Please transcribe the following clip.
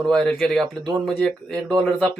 Viral केले की आपले दोन म्हणजे $1 आपले.